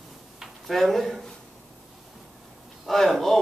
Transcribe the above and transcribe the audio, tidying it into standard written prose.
Family, I am